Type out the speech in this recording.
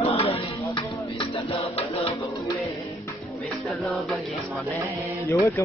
Mr. Lover, Lover, ooh, Mr. Lover is my name. You're welcome.